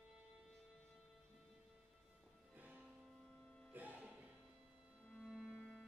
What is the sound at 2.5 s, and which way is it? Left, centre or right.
Music, right.